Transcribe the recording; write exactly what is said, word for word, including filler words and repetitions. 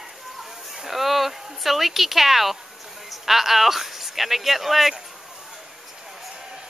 Oh, it's a leaky cow. Uh-oh, it's gonna get licked.